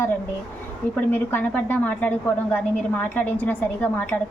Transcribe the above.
ఇప్పుడు మీరు కనపడ్డా మాట్లాడుకోవడం కానీ, మీరు మాట్లాడించినా సరిగా మాట్లాడకపోవడం.